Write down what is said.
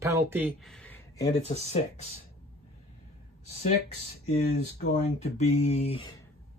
Penalty, and it's a 6. 6 is going to be